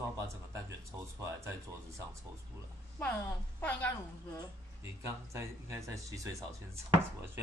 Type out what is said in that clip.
要把整个蛋卷抽出来，在桌子上抽出来。不然应该怎么吃？你刚在应该在洗水槽先抽出来。